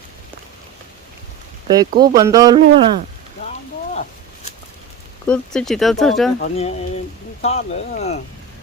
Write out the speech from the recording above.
Bé cú bận đâu luôn à. Cứ chỉ tao thôi chứ. Thằng này đi xa nữa.